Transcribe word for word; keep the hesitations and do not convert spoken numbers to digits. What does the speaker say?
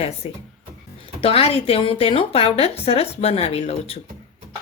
જશે. તો આ રીતે હું તેનો પાવડર સરસ બનાવી લઉં છું.